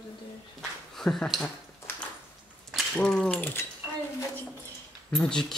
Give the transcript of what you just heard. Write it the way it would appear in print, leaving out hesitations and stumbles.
Wow. Ah, magic. Magic.